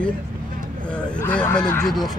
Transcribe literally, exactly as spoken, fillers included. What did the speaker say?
يعمل الجودو.